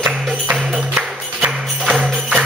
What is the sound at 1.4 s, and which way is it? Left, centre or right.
Music, right.